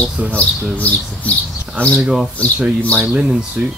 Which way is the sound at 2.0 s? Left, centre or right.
Centre.